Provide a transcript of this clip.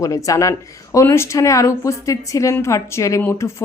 বলে জানান। অনুষ্ঠানে আরও উপস্থিত ছিলেন ভার্চুয়ালি মুঠোফোন।